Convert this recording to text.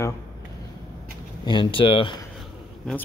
And that's